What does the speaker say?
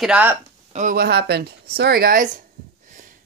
It up. Oh, what happened? Sorry, guys.